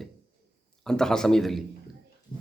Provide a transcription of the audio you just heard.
ಅಂತಹ ಸಮಯದಲ್ಲಿ.